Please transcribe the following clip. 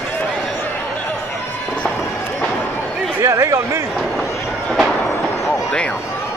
Yeah, they go knee. Oh, damn.